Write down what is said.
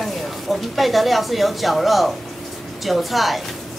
我们备的料是有绞肉、韭菜。